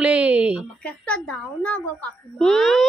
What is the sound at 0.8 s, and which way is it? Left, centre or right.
A woman's voice, centre.